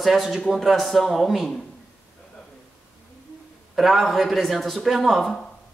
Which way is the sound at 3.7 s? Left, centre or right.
Centre.